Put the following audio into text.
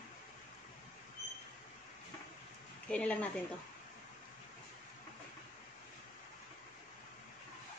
Kainin lang natin to.